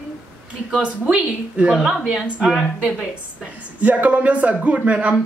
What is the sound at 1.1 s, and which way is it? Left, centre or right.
Speech, right.